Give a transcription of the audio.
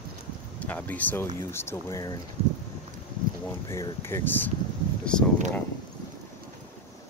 I be so used to wearing one pair of kicks for so long.